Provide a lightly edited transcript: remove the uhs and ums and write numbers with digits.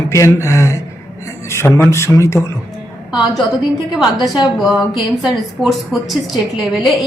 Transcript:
Champion সম্মান সম্মানিত হলো। যতদিন থেকে বাগডাসা games and sports হচ্ছে স্টেট লেভেলে,